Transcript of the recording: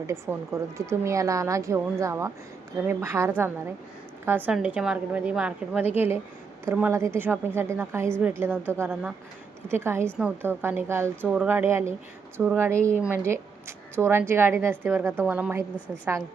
Phone करून की तुम्ही याला ना घेऊन जावा, कारण मी बाहेर जाणार आहे. काल संडेच्या मार्केटमध्ये गेले तर मला तिथे शॉपिंगसाठी ना काहीच भेटलं नव्हतं, कारण ना तिथे काहीच नव्हतं. आणि काल चोर गाडी आली. चोर गाडी म्हणजे चोरांची गाडी नसते बरं का, तुम्हाला माहीत नसेल सांगते.